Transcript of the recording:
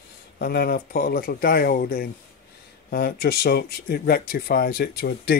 And then I've put a little diode in, just so it rectifies it to a D.